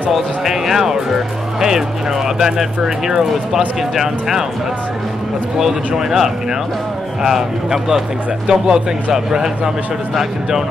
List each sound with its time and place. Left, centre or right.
0.1 s speech: centre
5.9 s speech: centre
8.5 s speech: right